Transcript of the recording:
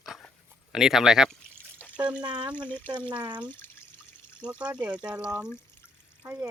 อันนี้ทำอะไรครับ เติมน้ำวันนี้เติมน้ำ แล้วก็เดี๋ยวจะล้อม ผ้าแย